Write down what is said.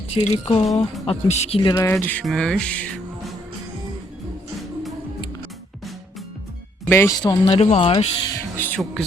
Triko 62 liraya düşmüş. 5 tonları var. Çok güzel.